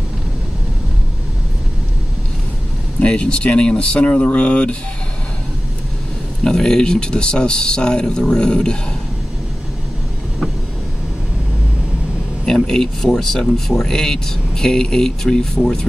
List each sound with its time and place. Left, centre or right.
3.0 s speech: centre
6.4 s speech: centre
12.4 s speech: centre